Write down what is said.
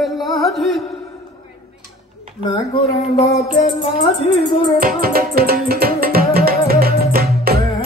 چیلا جی، میں گراں دا چیلا جی، گرو نانک دی گرو۔